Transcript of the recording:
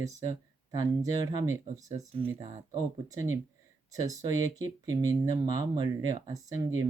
단절함이 없었습니다. 또 부처님 처소에 깊이 믿는 마음을 내어 아승지.